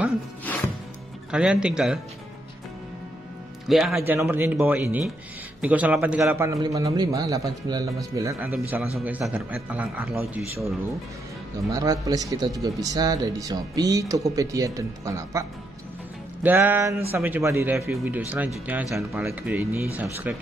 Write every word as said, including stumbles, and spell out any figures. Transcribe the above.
Kalian tinggal W A aja nomornya di bawah ini di nol delapan tiga delapan enam lima enam lima delapan sembilan delapan sembilan, atau bisa langsung ke Instagram et alang arloji Solo. Ke marketplace kita juga bisa, ada di Shopee, Tokopedia, dan Bukalapak. Dan sampai jumpa di review video selanjutnya. Jangan lupa like video ini, subscribe.